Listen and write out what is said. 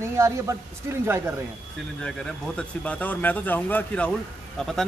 नहीं आ रही है, but still enjoy कर रहे हैं। स्टिल एंजॉय कर रहे हैं, बहुत अच्छी बात है। और मैं तो चाहूँगा कि राहुल, पता।